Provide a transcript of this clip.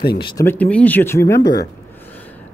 Things to make them easier to remember.